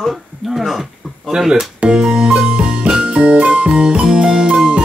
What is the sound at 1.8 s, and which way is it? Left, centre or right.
Music, right.